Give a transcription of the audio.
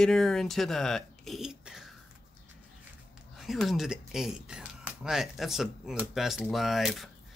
Theater into the 8th. I think it was into the 8th. All right, that's the best live.